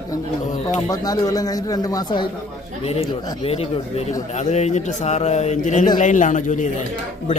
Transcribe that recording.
അപ്പോൾ 54 കൊല്ലം കഴിഞ്ഞിട്ട് 2 മാസമായി. Very good, very good, very good. അത് കഴിഞ്ഞിട്ട് സാറ് എഞ്ചിനീയറിംഗ് ലൈനിലാണോ ജോലി ചെയ്തത് ഇവിടെ?